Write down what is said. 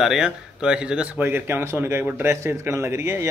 आ रहे हैं तो ऐसी जगह सफाई करके आऊँगा। सोने का एक बार ड्रेस चेंज करने लग रही है।